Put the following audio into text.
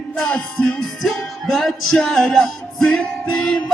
На стіл, стіл, вечеря, ситий.